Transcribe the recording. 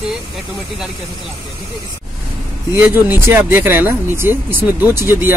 Automatic गाड़ी कैसे चलाते हैं, ठीक है। ये जो नीचे आप देख रहे हैं ना, नीचे इसमें दो चीजें दिया।